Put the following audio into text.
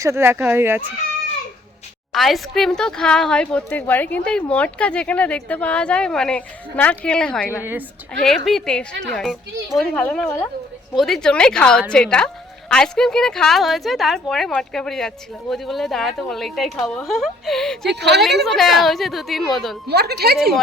সাথে দেখা হয়ে গেছে। আইসক্রিম তো খাওয়া হয় প্রত্যেকবারে, কিন্তু এই মটকা যেখানে দেখতে পাওয়া যায় মানে না খেলে হয় না, হেভি টেস্টি হয়। বৌদি ভালো না বলো? বৌদির জন্যই খাওয়া হচ্ছে এটা। আইসক্রিম কিনে খাওয়া হয়েছে, তারপরে মটকা পড়ে যাচ্ছিল। বৌদি বললে দাঁড়াতে বললে এটাই খাবো। সেই কোল্ড ড্রিঙ্কসও নেওয়া হয়েছে 2-3 বোতল। মটকা খেয়েছি।